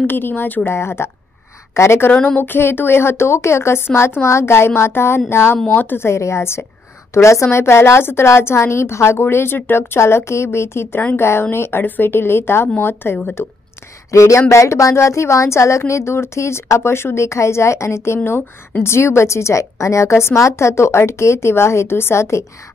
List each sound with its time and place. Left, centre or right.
0.0 s speech: left
0.7 s a woman's voice: left
2.2 s a woman's voice: left
4.2 s a woman's voice: left
5.9 s a woman's voice: left
7.2 s speech: left
7.5 s a woman's voice: left
14.1 s a woman's voice: left